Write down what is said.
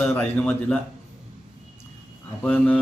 राजीनामा दिला. आपण.